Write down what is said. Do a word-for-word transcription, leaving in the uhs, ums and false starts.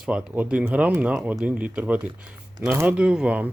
один грам на один літр води. Нагадую вам,